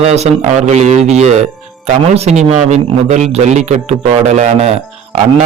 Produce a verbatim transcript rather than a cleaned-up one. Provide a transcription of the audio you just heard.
கண்ணதாசன் அவர்கள் எழுதிய தமிழ் சினிமாவின் முதல் ஜல்லிக்கட்டு பாடலான அண்ணா.